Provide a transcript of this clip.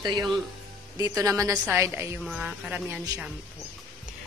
Ito yung dito naman na side ay yung mga karamihan shampoo.